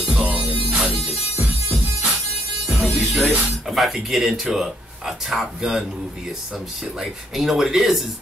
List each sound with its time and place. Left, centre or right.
0.1 s music: centre
3.3 s speech: right
3.6 s speech: centre
7.0 s speech: centre